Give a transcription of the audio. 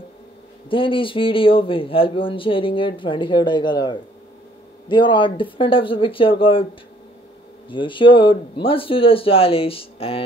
Then this video will help you in sharing it 25 dye color. There are different types of picture cut. You should must do the stylish and